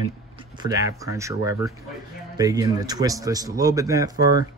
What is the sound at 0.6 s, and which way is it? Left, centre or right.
A man's voice, centre.